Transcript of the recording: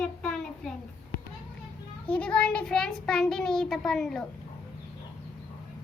చెప్తాను ఫ్రెండ్స్. ఇదిగోండి ఫ్రెండ్స్, పండిన ఈత పండ్లు.